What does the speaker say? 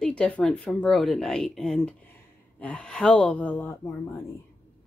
Different from rhodonite and a hell of a lot more money.